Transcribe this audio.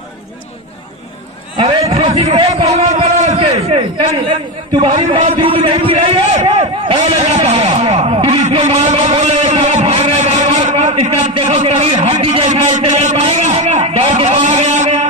अरे फांसी को पहलवान बनारस के, तुम्हारी माँ दूध नहीं पिलाई है। तुम इसको मार मार बोले, भाग रहे बार बार, इसका देखो शरीर हड्डी जैसा, इससे लड़ पाएगा? दौड़ के आ गया।